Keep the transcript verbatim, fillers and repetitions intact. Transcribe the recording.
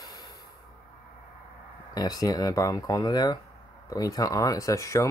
And I've seen it in the bottom corner there. But when you turn it on, it says show.